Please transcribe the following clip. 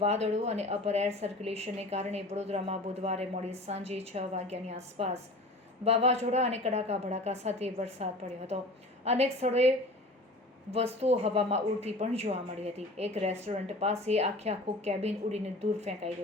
વાદળો અને upper air સર્ક્યુલેશનને કારણે વડોદરામાં બુધવારે મોડી સાંજે 6 વાગ્યાની આસપાસ વાવાઝોડા અને કડાકા ભડાકા સાથે વરસાદ પડ્યો હતો. અનેક સ્થળોએ વસ્તુઓ હવામાં ઉડતી પણ જોવા મળી હતી. એક રેસ્ટોરન્ટ પાસે આખે આખું કેબિન ઉડીને દૂર ફેંકાઈ ગયું.